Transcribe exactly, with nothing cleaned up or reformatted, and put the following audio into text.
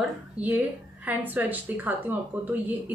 और ये hand swatch दिखाती हूँ आपको, तो ये।